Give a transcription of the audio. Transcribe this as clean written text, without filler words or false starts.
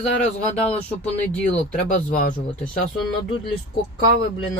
Зараз згадала, що понеділок, треба зважувати. Зараз он надуть ліско кави, блін.